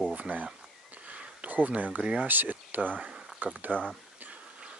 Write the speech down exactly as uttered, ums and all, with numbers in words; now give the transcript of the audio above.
Духовная. Духовная грязь – это когда